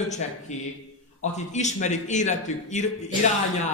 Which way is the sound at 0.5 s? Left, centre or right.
Centre.